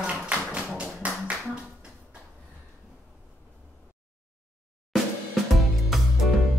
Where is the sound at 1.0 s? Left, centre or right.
Centre.